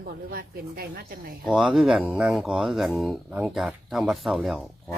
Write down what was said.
บอกหรือว่าเป็นได้มาจากไหนคะ ขอคือกันนั่งขอคือกันหลังจากทำวัดเช้าแล้วขอ